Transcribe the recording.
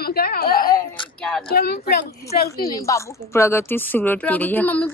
प्रगति नहीं, बाबू। प्रगति cigarette P रही है।